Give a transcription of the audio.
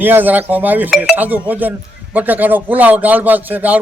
નિયાઝ રાખવામાં આવી છે. સાદું ભોજન, બટાકાનો પુલાવ, દાળ ભાત છે, દાળ.